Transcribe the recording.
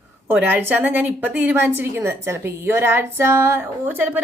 ഒരാഴ്ച എന്നാ ഞാൻ ഇപ്പൊ തീരുമാനിച്ചിരിക്കുന്നത്. ചിലപ്പോ ഈ ഒരാഴ്ച ചിലപ്പോ.